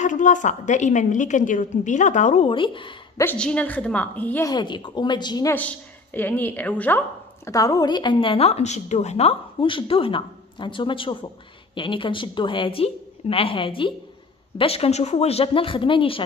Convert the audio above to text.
هاد البلاصة دائما ملي كنديروا تنبيله ضروري باش تجينا الخدمة هي هذيك وما تجيناش يعني عوجه، ضروري اننا نشدو هنا ونشدو هنا. هانتوما تشوفوا يعني كنشدو هادي مع هادي باش كنشوفوا واش جاتنا الخدمة نيشان.